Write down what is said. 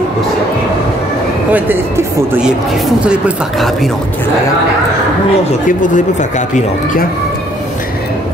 Così a Pinocchio. Che foto gli puoi fare a Pinocchia, raga? Non lo so, che foto gli puoi fare a Pinocchia?